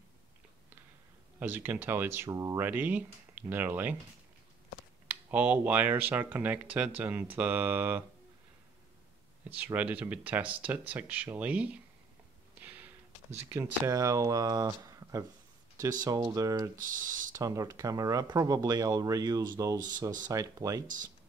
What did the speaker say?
As you can tell, it's ready, nearly. All wires are connected and it's ready to be tested actually. As you can tell, I've desoldered standard camera. Probably I'll reuse those side plates.